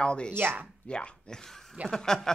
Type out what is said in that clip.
All these. Yeah. Yeah. Yeah.